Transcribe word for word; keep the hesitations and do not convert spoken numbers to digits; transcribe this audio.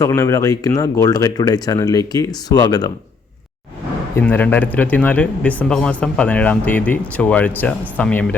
സ്വർണ്ണവില അറിയിക്കുന്ന gold rate today ചാനലിലേക്ക് സ്വാഗതം. ഇന്ന് രണ്ടായിരത്തി ഇരുപത്തിനാല് ഡിസംബർ മാസം പതിനേഴാം തീയതി ചൊവ്വാഴ്ച, സമയം.